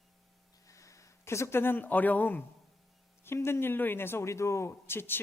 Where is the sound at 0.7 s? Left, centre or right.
Left.